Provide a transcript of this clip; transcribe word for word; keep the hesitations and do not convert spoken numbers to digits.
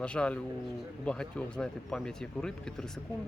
На жаль, у багатьох, знаєте, пам'ять як у рибки, три секунди.